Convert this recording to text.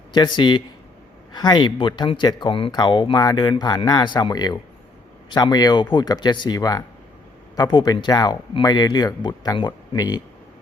เจสซี ให้บุตรทั้ง7ของเขามาเดินผ่านหน้าซามูเอล ซามูเอลพูดกับเจสซีว่า พระผู้เป็นเจ้าไม่ได้เลือกบุตรทั้งหมดนี้